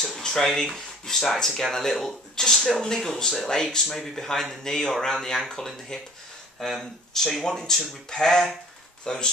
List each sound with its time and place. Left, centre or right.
0.0 s speech: centre